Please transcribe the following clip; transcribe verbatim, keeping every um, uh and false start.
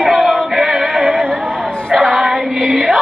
Mogę, stajni.